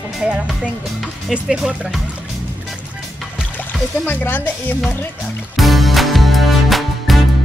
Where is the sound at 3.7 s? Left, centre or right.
Left.